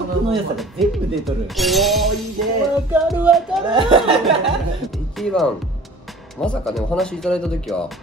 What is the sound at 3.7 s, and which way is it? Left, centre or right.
Speech, centre.